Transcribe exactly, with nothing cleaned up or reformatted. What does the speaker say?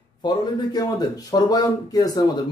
ফরলিনে কি আমাদের সর্বায়ন কি আছে আমাদের?